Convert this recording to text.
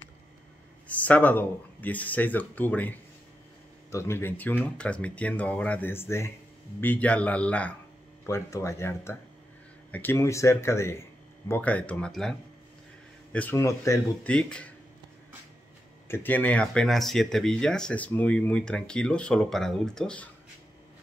Sábado 16 de octubre 2021, transmitiendo ahora desde Villa Lalá, Puerto Vallarta, aquí muy cerca de Boca de Tomatlán. Es un hotel boutique que tiene apenas 7 villas, es muy muy tranquilo, solo para adultos.